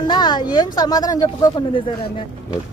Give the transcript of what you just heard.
ఏం సమాధానం చెప్పుకోకుండా ఉంది సార్ ఆమె.